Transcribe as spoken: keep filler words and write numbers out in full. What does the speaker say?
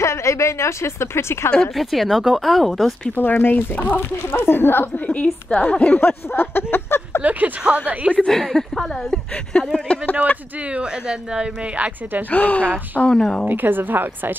They may notice the pretty colours. They're pretty, and they'll go, oh, those people are amazing. Oh, they must love Easter. They must Look at all the Easter egg colours. I don't even know what to do, and then they may accidentally crash. Oh no. Because of how excited.